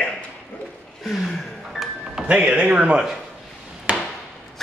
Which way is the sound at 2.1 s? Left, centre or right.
Centre.